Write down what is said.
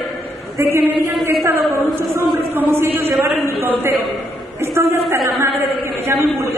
De que me digan que he estado con muchos hombres como si ellos llevaran mi conteo. Estoy hasta la madre de que me llamen vulgar.